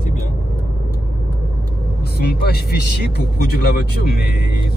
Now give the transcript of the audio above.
C'est bien. Ils sont pas fait chier pour produire la voiture, mais ils